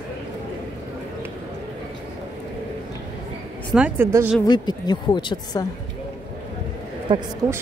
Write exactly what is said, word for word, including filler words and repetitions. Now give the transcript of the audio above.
Знаете, даже выпить не хочется. Так скучно.